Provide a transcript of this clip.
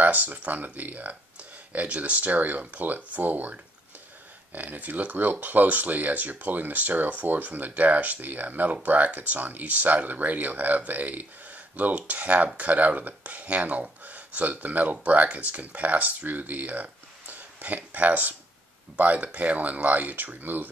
Grasp the front of the edge of the stereo and pull it forward. And if you look real closely as you're pulling the stereo forward from the dash, the metal brackets on each side of the radio have a little tab cut out of the panel so that the metal brackets can pass through the pass by the panel and allow you to remove.